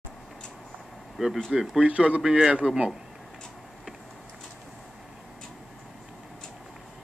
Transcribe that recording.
Represent. Put your shorts up in your ass a little more.